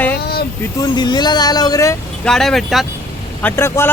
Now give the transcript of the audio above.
आहे. इथून दिल्लीला जायला वगैरे गाड्या भेटतात. हा ट्रकवाला.